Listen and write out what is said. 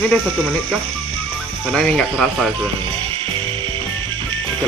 Ini udah 1 menit kah? Karena ini nggak terasa sebenarnya. Oke.